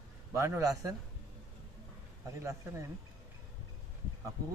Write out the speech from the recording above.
බලන්න ලස්සන. හරි ලස්සනයි නේ. අපූර්ව.